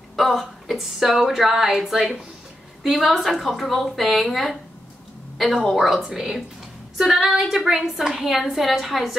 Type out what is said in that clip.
Oh, it's so dry. It's like the most uncomfortable thing in the whole world to me. So then I like to bring some hand sanitizer.